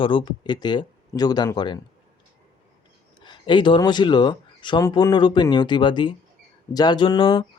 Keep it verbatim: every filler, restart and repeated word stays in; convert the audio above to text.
স্বরূপ এতে যোগদান করেন। এই ধর্ম ছিল সম্পূর্ণরূপে নিয়তিবাদী, যার জন্য।